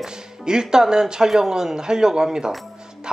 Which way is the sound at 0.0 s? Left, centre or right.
Right.